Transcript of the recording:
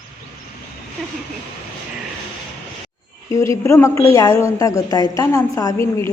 ಇವರಿಬ್ಬರು ಮಕ್ಕಳು ಯಾರು ಅಂತ ಗೊತ್ತಾಯ್ತಾ? ನಾನು ಸಾವಿನ ವಿಡಿಯೋ.